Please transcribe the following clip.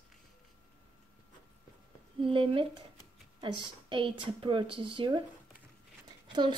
Limit as h approaches 0. It